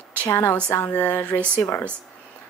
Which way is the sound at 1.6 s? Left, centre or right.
Left.